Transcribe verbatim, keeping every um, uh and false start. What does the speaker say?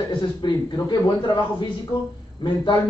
Ese sprint. Creo que buen trabajo físico, mentalmente.